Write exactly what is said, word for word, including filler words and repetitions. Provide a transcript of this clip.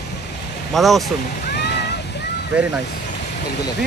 మజా వస్తుంది. Very nice.